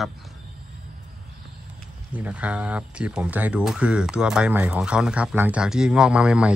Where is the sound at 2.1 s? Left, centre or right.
Centre.